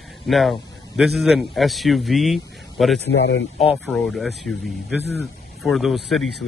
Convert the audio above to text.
Now, this is an SUV, but it's not an off-road SUV. This is for those city.